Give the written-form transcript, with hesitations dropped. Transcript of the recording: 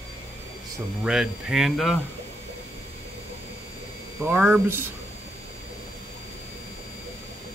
Some red panda barbs.